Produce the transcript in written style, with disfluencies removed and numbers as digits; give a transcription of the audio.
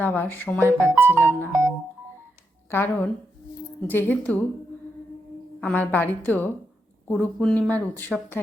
যাওয়ার সময় পাচ্ছিলাম না, কারণ যেহেতু আমার বাড়িতেও গুরু পূর্ণিমার উৎসব।